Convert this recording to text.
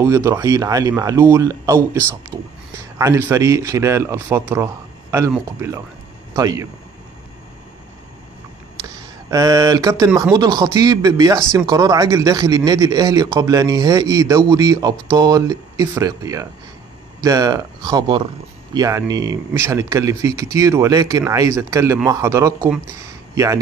تعويض رحيل علي معلول أو إصابته عن الفريق خلال الفترة المقبلة. طيب، الكابتن محمود الخطيب بيحسم قرار عاجل داخل النادي الأهلي قبل نهائي دوري أبطال إفريقيا. ده خبر يعني مش هنتكلم فيه كتير، ولكن عايز أتكلم مع حضراتكم يعني.